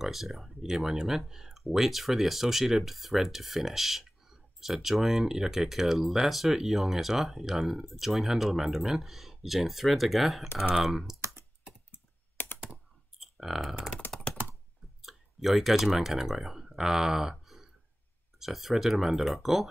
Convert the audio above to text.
거 있어요. 이게 뭐냐면 waits for the associated thread to finish. 그래서 join 이렇게 그 let을 이용해서 이런 join handle을 만들면 이제 thread가 여기까지만 가는 거예요. 그래서 thread를 만들었고.